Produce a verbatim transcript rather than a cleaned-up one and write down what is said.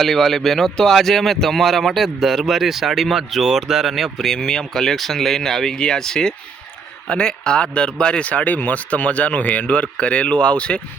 વાલી વાલી બહેનો, તો આજે અમે તમારા માટે દરબારી સાડીમાં જોરદાર અને પ્રીમિયમ કલેક્શન લઈને આવી ગયા છીએ અને આ દરબારી સાડી મસ્ત મજાનું હેન્ડવર્ક કરેલું આવશે.